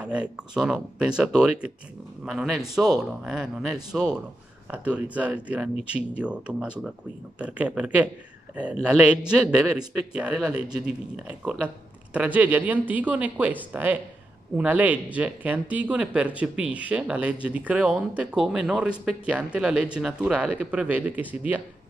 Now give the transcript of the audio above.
Ecco, sono pensatori che, ma non è il solo, non è il solo a teorizzare il tirannicidio Tommaso d'Aquino. Perché? Perché la legge deve rispecchiare la legge divina. Ecco, la tragedia di Antigone è questa, è una legge che Antigone percepisce, la legge di Creonte, come non rispecchiante la legge naturale che prevede che si dia